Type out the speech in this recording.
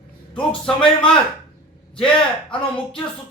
ટૂંક સમયમાં જ જે આનો મુખ્ય